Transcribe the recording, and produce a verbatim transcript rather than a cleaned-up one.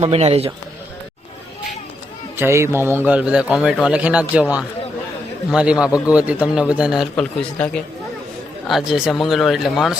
બન્યા રહેજો. જય મા મંગલ. બધા કોમેન્ટમાં લખી નાખજો. માં મારી માં ભગવતી તમને બધાને હરપલ ખુશ રાખે. આજે છે મંગળવાર એટલે માણસ.